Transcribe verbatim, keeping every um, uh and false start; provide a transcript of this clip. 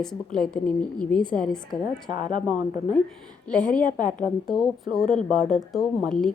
ఫేస్బుక్లో అయితేనేమి ఇవే శారీస్ కదా, చాలా బాగుంటున్నాయి. లెహరియా ప్యాటర్న్తో, ఫ్లోరల్ బార్డర్తో మళ్ళీ.